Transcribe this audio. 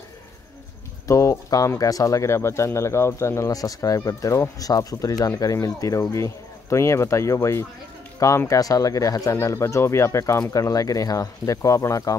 तो काम कैसा लग रहा है चैनल का, और चैनल ने सब्सक्राइब करते रहो, साफ़ सुथरी जानकारी मिलती रहोगी। तो ये बताइयो भाई काम कैसा लग रहा है चैनल पर, जो भी आप काम करने लग रहे हैं। देखो अपना काम।